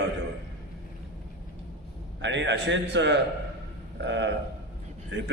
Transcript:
जवळ. आणि असेच.